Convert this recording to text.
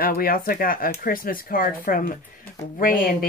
We also got a Christmas card from Randy.